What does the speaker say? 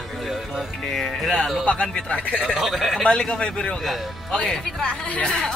Iya, Oke, udah lupakan Fitra. Oke. Kembali ke Febrioga. Oke. Fitra. Ya.